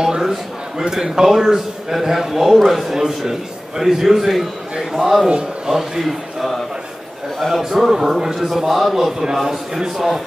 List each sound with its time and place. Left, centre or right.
0.0 s a man's voice: centre
7.9 s a man's voice: centre